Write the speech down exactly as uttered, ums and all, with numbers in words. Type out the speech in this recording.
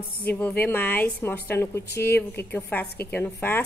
Se desenvolver mais, mostrando o cultivo, o que que eu faço, o que que eu não faço.